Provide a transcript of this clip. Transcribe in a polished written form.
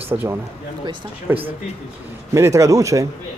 Stagione? Questa. Questa. Me le traduce?